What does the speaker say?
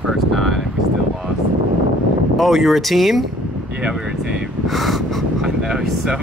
First nine, and we still lost. Oh, you were a team? Yeah, we were a team. I know, he's so